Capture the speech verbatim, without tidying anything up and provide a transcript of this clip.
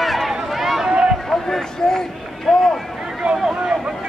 Come.